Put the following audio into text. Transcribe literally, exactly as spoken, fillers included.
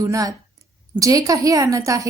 जीवनात जे काही आणत आहे.